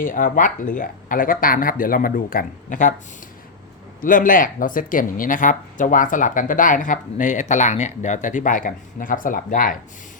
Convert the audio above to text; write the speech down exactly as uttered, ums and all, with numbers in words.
วัดหรืออะไรก็ตามนะครับ เดี๋ยวเรามาดูกันนะครับ เริ่มแรกเราเซตเกมอย่างนี้นะครับ จะวางสลับกันก็ได้นะครับ ในตารางเนี้ยเดี๋ยวจะอธิบายกันนะครับ สลับได้